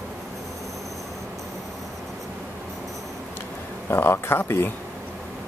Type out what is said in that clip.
Now I'll copy.